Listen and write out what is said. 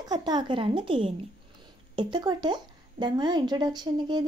කතා කරන්න තියෙන්නේ. එතකොට දැන් ඔයා ඉන්ට්‍රොඩක්ෂන් එකේදී.